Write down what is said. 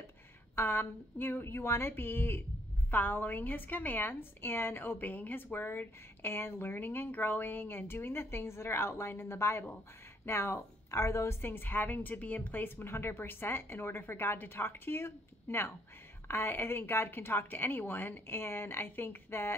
You want to be following his commands and obeying his word and learning and growing and doing the things that are outlined in the Bible. Now, are those things having to be in place 100% in order for God to talk to you? No. I think God can talk to anyone, and I think that